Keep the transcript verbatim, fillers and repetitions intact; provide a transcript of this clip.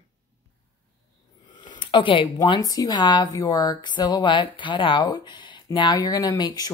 Okay, once you have your silhouette cut out, now you're gonna make sure